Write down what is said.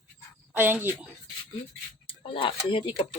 เอายังอีก พอแล้วสิเฮ็ดอีกกระปุก